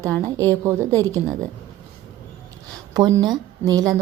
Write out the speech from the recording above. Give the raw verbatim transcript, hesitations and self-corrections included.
ഏഫോദ് ധരിക്കുന്നത്. പൊന്ന്, നീല.